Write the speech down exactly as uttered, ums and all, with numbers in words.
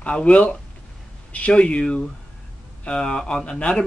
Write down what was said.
I will show you uh, on another.